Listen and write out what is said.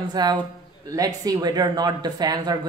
Comes out. Let's see whether or not the fans are going.